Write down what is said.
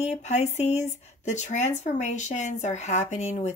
Pisces, the transformations are happening